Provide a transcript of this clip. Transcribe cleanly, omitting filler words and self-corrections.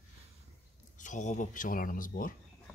Sog'obob pichoqlarimiz bor.